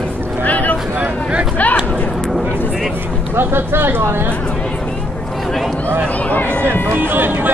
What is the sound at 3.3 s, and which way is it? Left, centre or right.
Speech, right.